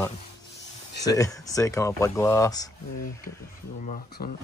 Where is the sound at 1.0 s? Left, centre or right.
Centre.